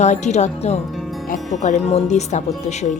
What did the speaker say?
9টি রত্ন এক প্রকারের মন্দির স্থাপত্যশৈলী।